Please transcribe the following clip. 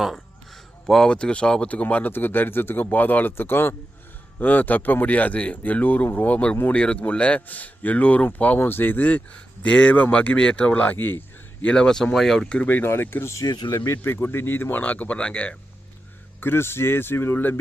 பாவத்துக்கு, சாபத்துக்கும், மரணத்துக்கும், தரித்திரத்துக்கும், பாதாளத்துக்கும் தப்ப முடியாது. எல்லோரும் ரோமர் 3:23 எல்லோரும் பாவம் செய்து தேவ மகிமையற்றவர்களாகி இலவசமாய் அவர் கிருபையினாலே கிறிஸ்து இயேசுவிலுள்ள மீட்பை கொண்டு நீதிமானாக்கப்படுறாங்க. கிறிஸ்து இயேசுவில் உள்ள.